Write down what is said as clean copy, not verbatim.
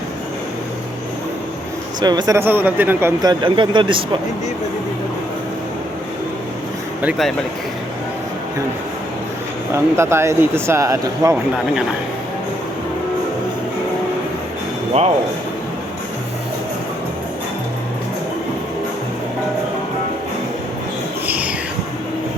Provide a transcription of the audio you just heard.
So, basta nasa loob din ng Conrad. Ang Conrad is po. Hindi, pwede dito. Balik tayo, balik. Yan. Punta tayo dito sa ano. Wow, ang daming ano. Wow.